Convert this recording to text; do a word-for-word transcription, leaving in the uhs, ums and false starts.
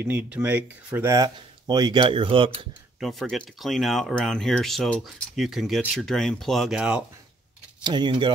You need to make for that. While you got your hook, don't forget to clean out around here so you can get your drain plug out and you can get